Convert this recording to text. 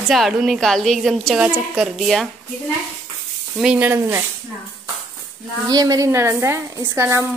झाड़ू निकाल दिया, एकदम चकाचक कर दिया। मेरी ननद ने, ये मेरी ननद है, इसका नाम।